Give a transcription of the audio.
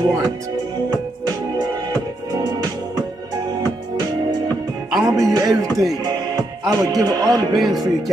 Want. I will be you everything. I will give all the bands for you.